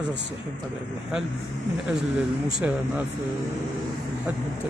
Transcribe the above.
الحجر الصحي بطبيعة الحال من أجل المساهمة في الحد من.